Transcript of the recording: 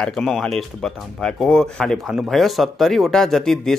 कार्यक्रममा उहाँले यस्तो बताउनु भएको हो। उहाँले भन्नुभयो, 70वटा जति देश।